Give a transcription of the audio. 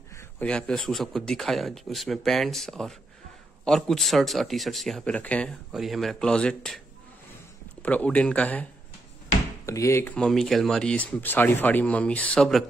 और यहाँ पे शूज़ आपको दिखाया, उसमें पैंट्स और कुछ शर्ट्स और टी शर्ट्स यहाँ पे रखे हैं। और ये है मेरा क्लोजेट, पूरा वुडन का है। और ये एक मम्मी की अलमारी, इसमें साड़ी फाड़ी मम्मी सब रख।